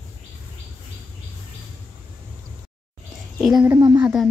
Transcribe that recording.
ඊළඟට මම හදන්න.